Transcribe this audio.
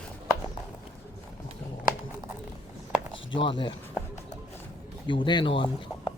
โอ้โห สุดยอดเลย อยู่แน่นอน